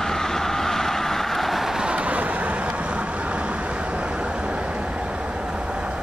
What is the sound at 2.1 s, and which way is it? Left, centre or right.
Vehicle, right.